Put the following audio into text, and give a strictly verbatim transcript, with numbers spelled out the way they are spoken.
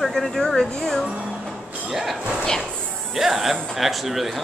We're gonna do a review. Yeah. Yes. Yeah, I'm actually really hungry.